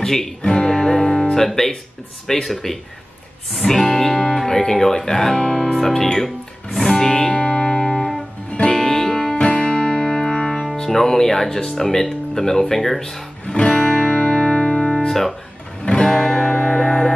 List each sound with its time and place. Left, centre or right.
0.0 s speech: centre
0.4 s guitar: left
2.4 s speech: centre
4.4 s guitar: centre
4.7 s speech: centre
5.8 s speech: centre
6.1 s music: centre
10.8 s speech: centre
13.6 s guitar: left; by 15.3 s centre
15.8 s music: left
16.1 s music: centre